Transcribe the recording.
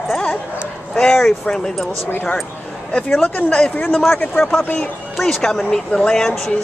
That. Very friendly little sweetheart. If you're in the market for a puppy, please come and meet little Ann. She's